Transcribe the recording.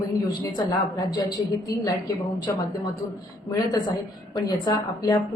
बहीण योजनेचा लाभ राज्याचे हे तीन लाडके भाऊंच्या माध्यमातून मिळतच आहे, पण याचा आपल्या.